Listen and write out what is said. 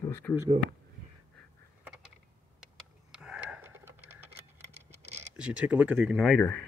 Those screws go. As you take a look at the igniter,